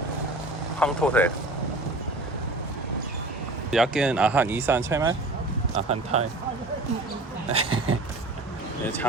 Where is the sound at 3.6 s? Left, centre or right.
Centre.